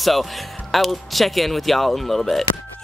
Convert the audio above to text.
So I will check in with y'all in a little bit.